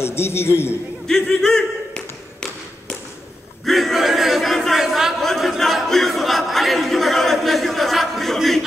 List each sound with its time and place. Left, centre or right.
0.0 s a man's voice: left
1.0 s a sound: centre
3.6 s battle cry: centre
5.2 s crowd: centre